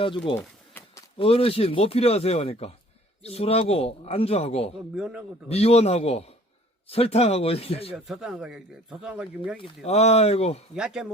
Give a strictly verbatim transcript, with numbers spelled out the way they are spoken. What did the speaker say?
가지고 어르신 뭐 필요하세요 하니까 술하고 안주하고 그 면한 것도 미원하고 설탕하고 이렇게. 서당가 서당가 지금 명이 아이고. 야채.